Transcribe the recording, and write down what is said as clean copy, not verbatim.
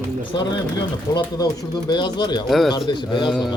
Sarı ne biliyor musun? Polatlı'da uçurduğum beyaz var ya. Onun Evet. kardeşi beyaz var.